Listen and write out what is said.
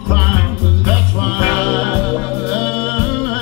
Crime, that's why.